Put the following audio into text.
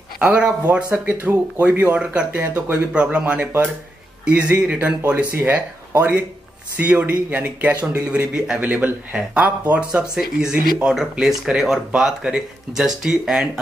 अगर आप व्हाट्सएप के थ्रू कोई भी ऑर्डर करते हैं तो कोई भी प्रॉब्लम आने पर easy return policy है और ये COD यानी cash on delivery भी अवेलेबल है। आप व्हाट्सएप से easily order place करें और बात करें जस्टी एंड।